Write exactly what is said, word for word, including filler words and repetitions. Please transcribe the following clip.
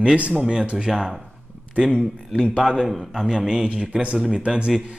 Nesse momento já ter limpado a minha mente de crenças limitantes e